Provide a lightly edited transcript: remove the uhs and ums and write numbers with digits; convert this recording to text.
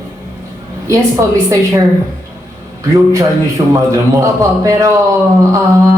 Yes po, Mr. Chair. Pure Chinese yung mother mo. Opo, pero